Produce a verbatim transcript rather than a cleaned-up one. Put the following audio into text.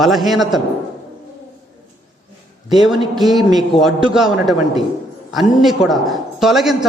బలహీనతలు, దేవునికి మీకు అడ్డుగా ఉన్నటువంటి అన్నీ కూడా తొలగించ.